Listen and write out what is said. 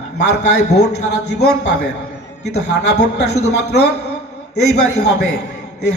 মার্কায় ভোট সারা জীবন পাবেন, কিন্তু হানা ভোটটা শুধুমাত্র এইবারই হবে। এই।